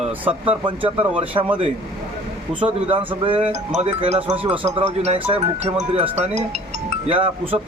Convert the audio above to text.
70-75 वर्षामध्ये पुसद विधानसभेमध्ये कैलासवासी वसंतरावजी नाईक साहेब मुख्यमंत्री असताना या पुसद.